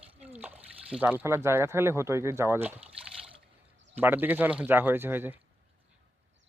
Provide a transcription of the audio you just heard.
জাল ফেলার জায়গা থাকলে হতো, ওইদিকে যাওয়া যেত। বাড়ির দিকে চলো, যা হয়েছে হয়েছে।